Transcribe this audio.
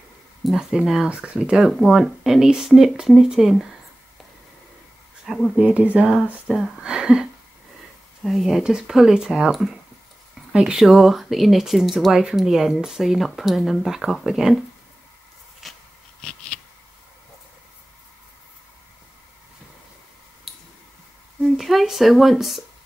Nothing else, because we don't want any snipped knitting. That would be a disaster. So yeah, just pull it out. Make sure that your knitting's away from the end so you're not pulling them back off again. Okay, so once